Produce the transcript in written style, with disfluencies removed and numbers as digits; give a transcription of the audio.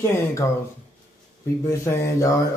Can, cause people been saying y'all.